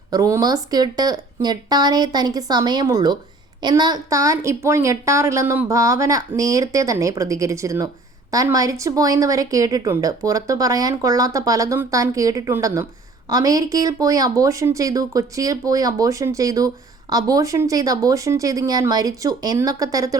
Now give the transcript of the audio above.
Rumours കേട്ട് ഞെട്ടാനേ തനിക്ക് സമയമുള്ളൂ, എന്നാൽ താൻ ഇപ്പോൾ ഞെട്ടാറില്ലെന്നും ഭാവന നേരത്തെ തന്നെ പ്രതികരിച്ചിരുന്നു. താൻ മരിച്ചു പോയെന്ന് വരെ കേട്ടിട്ടുണ്ട്. പുറത്തു പറയാൻ കൊള്ളാത്ത പലതും താൻ കേട്ടിട്ടുണ്ടെന്നും അമേരിക്കയിൽ പോയി അബോർഷൻ ചെയ്തു, കൊച്ചിയിൽ പോയി അബോർഷൻ ചെയ്തു, അബോർഷൻ ചെയ്ത് അബോർഷൻ ചെയ്ത് ഞാൻ മരിച്ചു എന്നൊക്കെ തരത്തിൽ.